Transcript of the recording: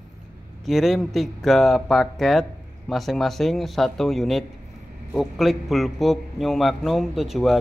Kirim 3 paket masing-masing 1 unit uklik bullpup New Magnum 72.